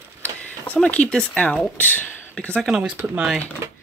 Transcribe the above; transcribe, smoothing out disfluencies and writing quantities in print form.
So I'm gonna keep this out because I can always put my